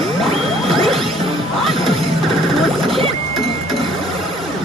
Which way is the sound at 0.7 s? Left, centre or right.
Centre.